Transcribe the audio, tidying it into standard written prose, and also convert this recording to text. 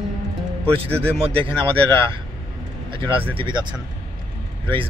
পরিচিতদের মধ্যে এখানে আমাদের একজন রাজনীতিবিদ আছেন, রইস।